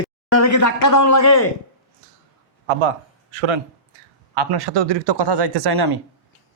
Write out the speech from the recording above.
তাহলে কি ধাক্কা দেওয়ার লাগে? আব্বা শোনেন, আপনার সাথে অতিরিক্ত কথা যাইতে চাই না আমি।